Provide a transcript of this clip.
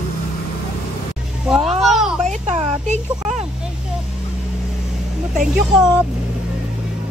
Wow, bait ah. Thank you ka. Thank you. Thank you, Kob.